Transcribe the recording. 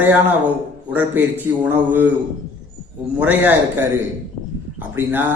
முறையான உடற்பயிற்சி, உணவு முறையாக இருக்கார் அப்படின்னா.